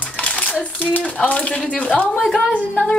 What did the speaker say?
Let's see. Oh, it's in a oh my gosh, another